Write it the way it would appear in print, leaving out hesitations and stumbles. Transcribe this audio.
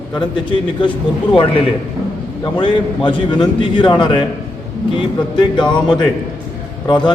कारण त्याचे निकष भरपूर वाढलेले आहेत. त्यामुळे माझी विनंती ही राहणार आहे की प्रत्येक गावामध्ये प्राधान्य.